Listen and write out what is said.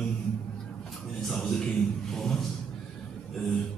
Bin jetzt nach Hause gehen, Thomas.